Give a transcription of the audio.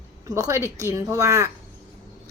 บ่ค่อยได้กินเพราะว่า